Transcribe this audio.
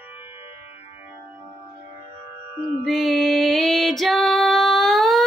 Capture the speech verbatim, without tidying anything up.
बेजान।